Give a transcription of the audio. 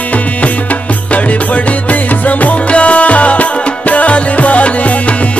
خړې پړې دي زمونږه کالي والي.